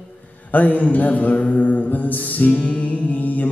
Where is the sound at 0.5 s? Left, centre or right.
Left.